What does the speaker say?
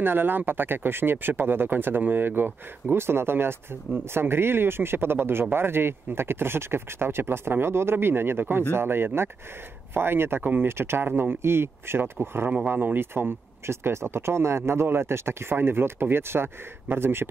Ale lampa tak jakoś nie przypadła do końca do mojego gustu, natomiast sam grill już mi się podoba dużo bardziej. Taki troszeczkę w kształcie plastra miodu, odrobinę, nie do końca, ale jednak fajnie, taką jeszcze czarną i w środku chromowaną listwą. Wszystko jest otoczone. Na dole też taki fajny wlot powietrza. Bardzo mi się